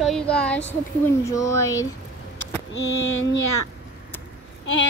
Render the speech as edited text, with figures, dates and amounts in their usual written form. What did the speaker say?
Show you guys. Hope you enjoyed. And yeah.